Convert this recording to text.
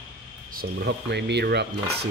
So I'm gonna hook my meter up and let's see